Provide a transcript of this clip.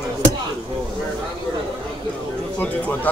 Don't eat water.